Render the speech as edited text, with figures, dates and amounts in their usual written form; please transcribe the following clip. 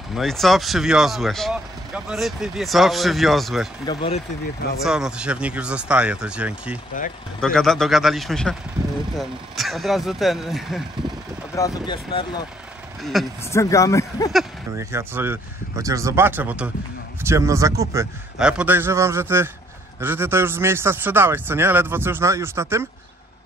No i co przywiozłeś? Gabaryty wjechały. Co przywiozłeś? Gabaryty wjechały. No co, no to siewnik już zostaje, to dzięki. Tak? Dogadaliśmy się? Ten, od razu ten, od razu bierz Merlo i ściągamy. No niech ja to sobie chociaż zobaczę, bo to w ciemno zakupy. A ja podejrzewam, że ty to już z miejsca sprzedałeś, co nie? Ledwo co już na tym?